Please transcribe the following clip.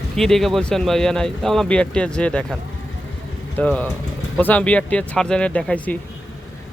কী দেখে বলছেন বা ইয়ে নাই? তা বললাম বিআরটিএ যেয়ে দেখান। তো বলছে আমি বিআরটিএ সার্জেনের দেখাইছি।